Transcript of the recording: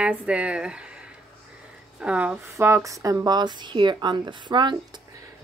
Has the fox embossed here on the front.